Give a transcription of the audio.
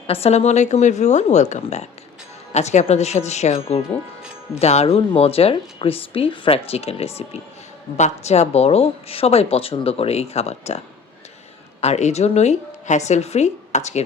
আসসালামু আলাইকুম everyone, welcome back. আজকে আপনাদের সাথে শেয়ার করব দারুণ মজার crispy fried chicken recipe. বাচ্চা বড় সবাই পছন্দ করে এই খাবারটা, আর এজন্যই হ্যাসেল ফ্রি আজকের।